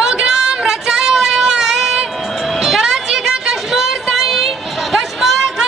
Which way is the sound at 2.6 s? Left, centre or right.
Centre.